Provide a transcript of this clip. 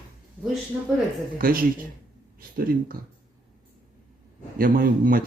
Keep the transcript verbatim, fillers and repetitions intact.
Ви ж наперед забігаєте. Кажіть. Сторінка. Я маю мати.